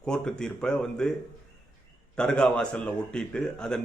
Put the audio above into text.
court தீர்ப்பை வந்து தர்கா வாசலில் ஒட்டிட்டு அதன்